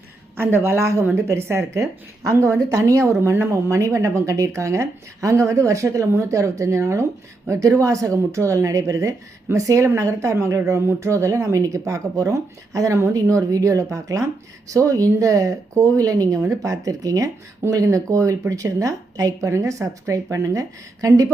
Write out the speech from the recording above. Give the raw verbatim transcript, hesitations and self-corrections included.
அந்த வளாகம் வந்து பெருசாக இருக்குது. அங்கே வந்து தனியாக ஒரு மண்ணமம் மணிமண்டபம் கட்டியிருக்காங்க. அங்கே வந்து வருஷத்தில் முந்நூற்றி அறுபத்தஞ்சு நாளும் திருவாசக முற்றோதல் நடைபெறுது. நம்ம சேலம் நகரத்தார் மகளோட முற்றோதலை நம்ம இன்றைக்கி பார்க்க போகிறோம். அதை நம்ம வந்து இன்னொரு வீடியோவில் பார்க்கலாம். ஸோ இந்த கோவிலை நீங்கள் வந்து பார்த்துருக்கீங்க. உங்களுக்கு இந்த கோவில் பிடிச்சிருந்தா லைக் பண்ணுங்கள், சப்ஸ்கிரைப் பண்ணுங்கள். கண்டிப்பாக.